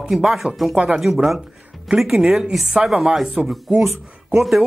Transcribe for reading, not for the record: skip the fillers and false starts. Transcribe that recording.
Aqui embaixo, ó, tem um quadradinho branco. Clique nele e saiba mais sobre o curso, conteúdo.